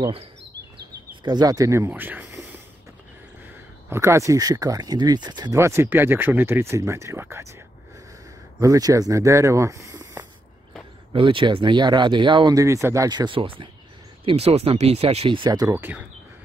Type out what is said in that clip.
Сказати не можна. Акації шикарні. Дивіться, це 25, якщо не 30 метрів акація. Величезне дерево. Величезне. Я радий. А вон, дивіться, далі сосни. Тим соснам 50-60 років.